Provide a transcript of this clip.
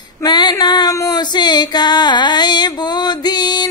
मैना मुस्काए बुद्धि।